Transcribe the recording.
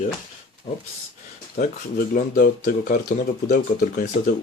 Ops. Tak wygląda od tego kartonowe pudełko, tylko niestety.